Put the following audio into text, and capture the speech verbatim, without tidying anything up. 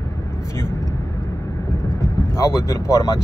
If you've always been a part of my